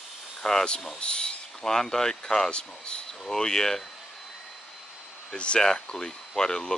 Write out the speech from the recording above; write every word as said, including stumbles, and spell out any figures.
Cosmos. Klondike Cosmos. Oh yeah. Exactly what it looks.